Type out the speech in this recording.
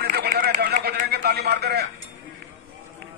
से गुजर रहे हैं, जब जब गुजरेंगे ताली मारते रहे।